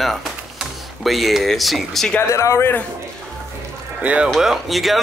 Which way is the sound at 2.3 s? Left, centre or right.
Left.